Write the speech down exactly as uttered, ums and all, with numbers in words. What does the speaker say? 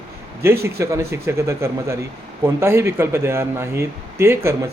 जे शिक्षक आणि शिक्षकेतर कर्मचारी कोणताही विकल्प देणार नाही ते कर्मचारी.